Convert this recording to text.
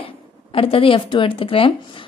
அடுத்தது F2 எடுத்துக்கிறேன்.